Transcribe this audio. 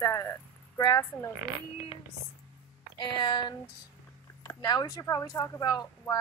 That grass and those leaves. And now we should probably talk about why.